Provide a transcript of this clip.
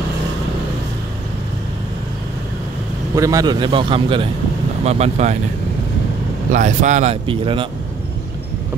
ບໍ່ໄດ້ມາດົນໃນບ່າວຄຳກໍໄດ້ ມາບ້ານຝາຍນີ້ ຫຼາຍຟ້າຫຼາຍປີແລ້ວເນາະ.